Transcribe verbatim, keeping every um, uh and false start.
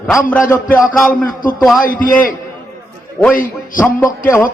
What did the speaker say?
রাম রাজত্বে অকাল মৃত্যু দোহাই দিয়ে ওই সম্ভবকে।